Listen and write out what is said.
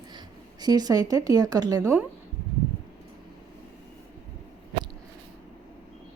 Seeds అయితే తీయక్కర్లేదు.